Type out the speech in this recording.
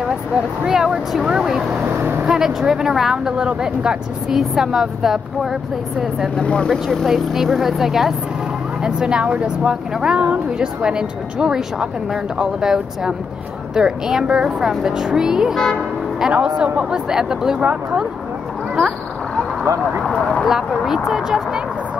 It was about a 3-hour tour. We've kind of driven around a little bit and got to see some of the poorer places and the more richer place neighborhoods, I guess. And so now we're just walking around. We just went into a jewelry shop and learned all about their amber from the tree. And also, what was at the Blue Rock called? Huh? La Perita, Jeff thinks?